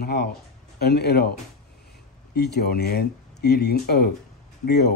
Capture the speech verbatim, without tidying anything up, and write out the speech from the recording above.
号 N L 一九年一零二六。